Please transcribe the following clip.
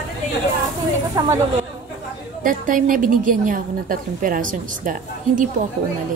Kasi hindi ko siya maluluto. That time na binigyan niya ako ng 3 pirasong isda, hindi po ako umalis.